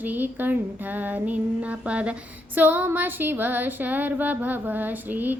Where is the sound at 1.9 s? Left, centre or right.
Right.